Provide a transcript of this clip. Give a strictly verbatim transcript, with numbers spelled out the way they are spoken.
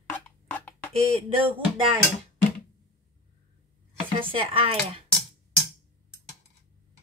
Et deux gouttes d'ail. Ça c'est ail.